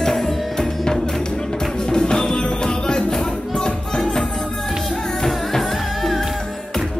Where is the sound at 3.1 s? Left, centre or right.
Centre.